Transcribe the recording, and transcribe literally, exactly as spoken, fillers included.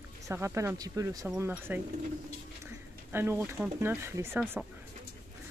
Ça rappelle un petit peu le savon de Marseille. un euro trente-neuf les cinq cents.